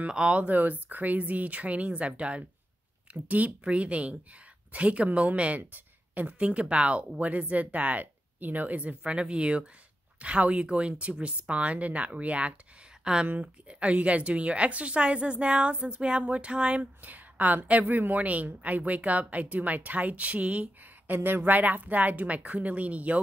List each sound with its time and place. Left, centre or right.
0.1 s speech: right
0.6 s speech: right
21.1 s speech: right